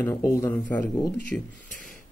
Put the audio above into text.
Yəni all-dan fərqi odur ki,